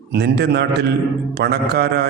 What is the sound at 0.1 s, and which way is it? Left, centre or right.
Speech, right.